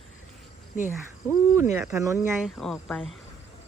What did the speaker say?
นี่ค่ะอู้นี่แหละถนนใหญ่ออกไป